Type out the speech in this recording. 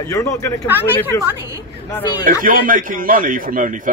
You're not going to complain if you're money. No, if you're making money from OnlyFans.